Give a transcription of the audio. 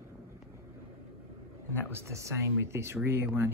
And that was the same with this rear one